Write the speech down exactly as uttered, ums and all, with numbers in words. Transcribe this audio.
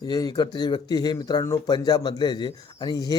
हे इकडचे जे व्यक्ती हे मित्रांनो पंजाबमधले आहे जे आणि हे.